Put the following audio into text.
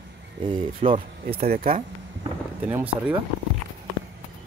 Flor, esta de acá que tenemos arriba.